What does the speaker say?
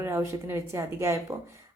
ആവശ്യത്തിന് വെച്ച് അധികമായപ്പോൾ.